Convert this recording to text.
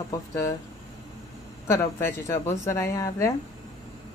Of the cut up vegetables that I have there.